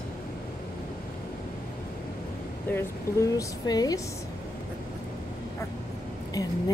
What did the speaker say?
There's Blue's face. And